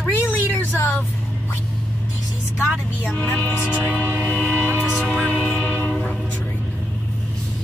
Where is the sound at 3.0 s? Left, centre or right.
Left.